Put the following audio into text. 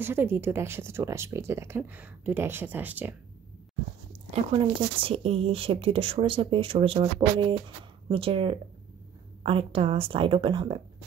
সাথে দ্বিতীয়টা একসাথে চলে আসবে। এই যে দেখেন, দুইটা একসাথে আসছে। এখন আমি চাচ্ছি এই শেপ দুইটা সরে যাবে, সরে যাওয়ার পরে নিচের আরেকটা স্লাইড ওপেন হবে।